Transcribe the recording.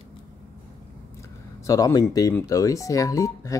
Sau đó mình tìm tới share list.